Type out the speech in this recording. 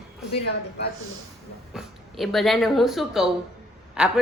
ઊભી રહેવા દે પાછું. એ બધાને હું શું કહું? આપણે.